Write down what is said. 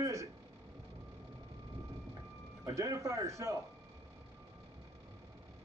Is it? Identify yourself.